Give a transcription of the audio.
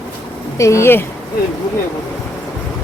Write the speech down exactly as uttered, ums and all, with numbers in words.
Eeyyee.